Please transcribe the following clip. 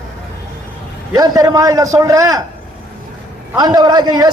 ஏன் தெரியுமா இதை சொல்றேன்? ஆண்டவராகிய.